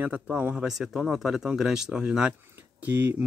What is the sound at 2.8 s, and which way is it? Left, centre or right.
Speech, right.